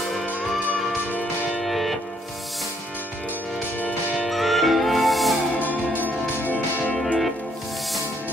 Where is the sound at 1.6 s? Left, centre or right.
Centre.